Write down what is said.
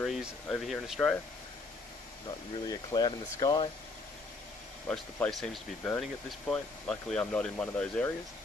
Degrees over here in Australia. Not really a cloud in the sky. Most of the place seems to be burning at this point. Luckily I'm not in one of those areas.